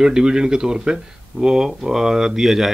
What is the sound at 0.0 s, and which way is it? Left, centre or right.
Speech, centre.